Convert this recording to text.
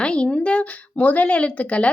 இந்த முதல் எழுத்துக்களை.